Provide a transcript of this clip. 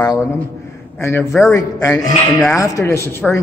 In them, and they're very, and after this, it's very